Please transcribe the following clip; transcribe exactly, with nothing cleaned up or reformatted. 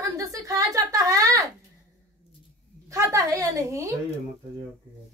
अंदर से खाया जाता है, खाता है या नहीं? सही है माता जी आपकी बात।